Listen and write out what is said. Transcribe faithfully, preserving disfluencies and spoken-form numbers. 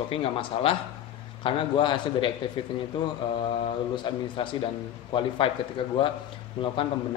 Oke, nggak masalah karena gue hasil dari activity-nya itu uh, lulus administrasi dan qualified ketika gue melakukan pembenahan.